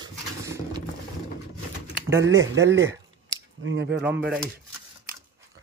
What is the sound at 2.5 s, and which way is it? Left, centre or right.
Speech, right.